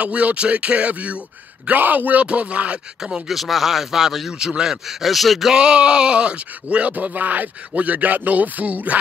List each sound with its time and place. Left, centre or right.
0.0 s speech: right
3.0 s speech: centre
3.3 s speech: centre
5.5 s speech: centre